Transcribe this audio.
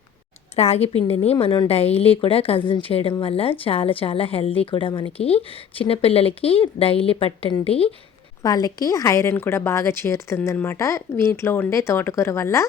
రాగి పిండిని మనం డైలీ కూడా కన్జ్యూమ్ చేయడం వల్ల చాలా చాలా హెల్దీ కూడా మనకి. చిన్నపిల్లలకి డైలీ పెట్టండి, వాళ్ళకి ఐరన్ కూడా బాగా చేరుతుందనమాట. వీటిలో ఉండే తోటకూర వల్ల.